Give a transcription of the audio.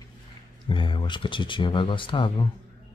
É, eu acho que a titia vai gostar, viu?